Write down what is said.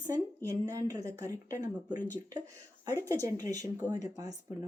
என்னன்றதை கரெக்டாக நம்ம புரிஞ்சுக்கிட்டு அடுத்த ஜென்ரேஷனுக்கும் இதை பாஸ் பண்ணோம்.